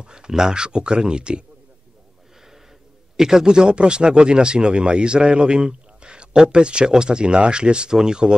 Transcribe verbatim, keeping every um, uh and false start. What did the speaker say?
naš okrnjiti. I kad bude oprosna godina sinovima Izraelovim, opet će ostati nasljedstvo njihovo.